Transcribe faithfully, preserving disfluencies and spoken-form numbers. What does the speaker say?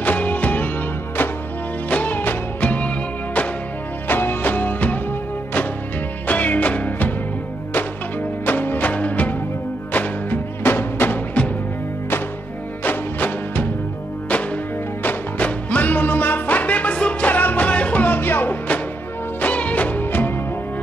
Man mënuma fàtte ba suub keroog ba may xuloog yow.